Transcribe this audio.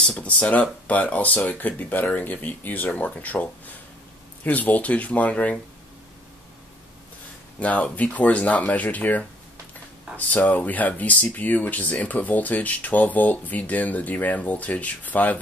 Simple to set up, but also it could be better and give the user more control. Here's voltage monitoring. Now, vCore is not measured here. So we have vCPU, which is the input voltage, 12 volt, VDIMM, the DRAM voltage, 5